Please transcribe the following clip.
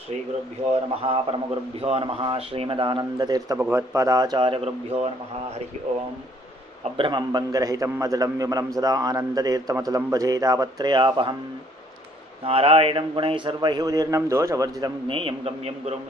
ಶ್ರೀಗುರುಭ್ಯೋ ನಮಃ. ಪರಮಗುರುಭ್ಯೋ ನಮಃ. ಶ್ರೀಮದಾನಂದತೀರ್ಥಭಗವತ್ಪಾದಾಚಾರ್ಯಗುರುಭ್ಯೋ ನಮಃ. ಹರಿಃ ಓಂ. ಅಭ್ರಮಂ ಭಂಗರಹಿತಂ ಅಜಡಂ ವಿಮಲಂ ಸದಾ ಆನಂದತೀರ್ಥಮತುಲಂ ಭಜೇತಾಪತ್ರಯಾಪಹಂ. ನಾರಾಯಣಂ ಗುಣೈಃ ಸರ್ವೈಃ ಉದೀರ್ಣಂ ದೋಷವರ್ಜಿತಂ ಜ್ಞೇಯಂ ಗಮ್ಯಂ ಗುರುಂ.